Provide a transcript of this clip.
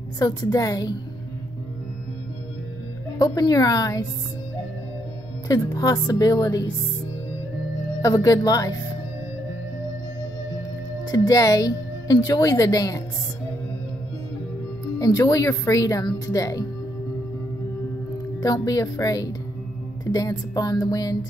So today, open your eyes to the possibilities of a good life. Today, enjoy the dance. Enjoy your freedom today. Don't be afraid to dance upon the wind.